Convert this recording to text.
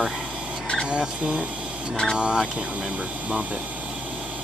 Half inch? No, I can't remember. Bump it.